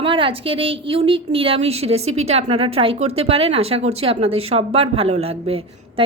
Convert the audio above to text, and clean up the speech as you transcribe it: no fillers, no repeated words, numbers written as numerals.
আমার আজকের এই ইউনিক নিরামিষ রেসিপিটা আপনারা ট্রাই করতে পারেন, আশা করছি আপনাদের সববার ভালো লাগবে। তাই।